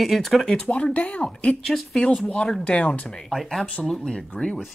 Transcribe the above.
It's watered down. It just feels watered down to me. I absolutely agree with